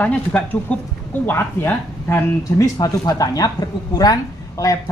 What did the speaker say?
Juga cukup kuat ya, dan jenis batu batanya berukuran lebar.